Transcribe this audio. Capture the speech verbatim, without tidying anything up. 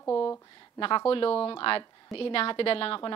Ko, nakakulong at hinahatidan lang ako ng